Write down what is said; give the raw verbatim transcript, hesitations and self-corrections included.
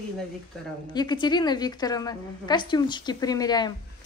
Екатерина Викторовна. Екатерина Викторовна. Угу. Костюмчики примеряем.